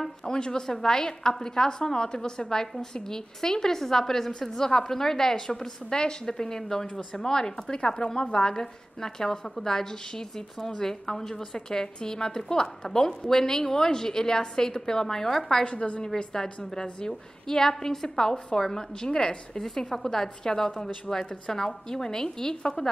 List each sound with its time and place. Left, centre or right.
0.3 s a woman's voice: left
15.6 s a woman's voice: left
16.3 s a woman's voice: centre